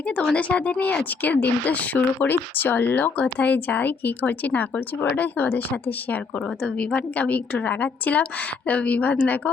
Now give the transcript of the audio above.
তোমাদের সাথে নিয়ে আজকের দিনটা শুরু করি। চলো কোথায় যাই, কী করছি না করছি পুরোটাই তোমাদের সাথে শেয়ার করবো। তো বিভানকে আমি একটু রাগাচ্ছিলাম, তো বিভান দেখো।